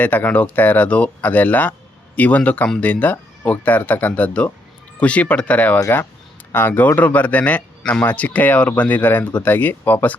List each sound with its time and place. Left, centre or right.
0.0 s a man's voice: centre